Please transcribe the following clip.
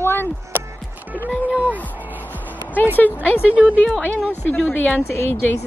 One. Tignan nyo. Ayun si Judy, oh. Ayun oh, si Judy yan, si AJ, si